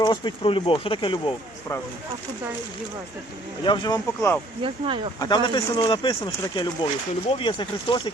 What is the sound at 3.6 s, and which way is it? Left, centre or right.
Speech, centre.